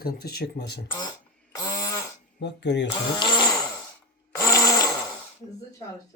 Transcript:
Sıkıntı çıkmasın. Bak görüyorsunuz. Hızlı çalıştır.